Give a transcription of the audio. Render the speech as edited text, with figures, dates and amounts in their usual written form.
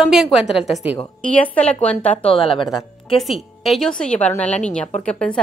Zombie encuentra el testigo y este le cuenta toda la verdad, que sí, ellos se llevaron a la niña porque pensaron